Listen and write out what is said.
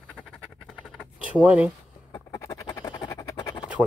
20.